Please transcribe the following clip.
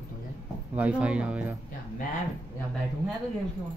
Wifi वगैरह। क्या मैं यहाँ बैठूंगा तो गेम क्यों?